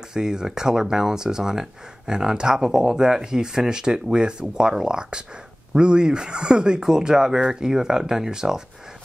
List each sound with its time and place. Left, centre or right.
0.1 s speech: centre